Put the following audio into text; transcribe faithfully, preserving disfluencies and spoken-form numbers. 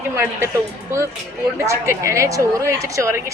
മടുത്തിട്ട് ഉപ്പ് കൊണ്ട് ചിക്കൻ. ഞാൻ ചോറ് കഴിച്ചിട്ട് ചോറെനിക്ക്.